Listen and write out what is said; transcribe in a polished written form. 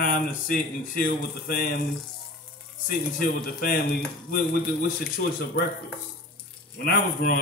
Time to sit and chill with the family. Sit and chill with the family. What's your choice of breakfast? When I was growing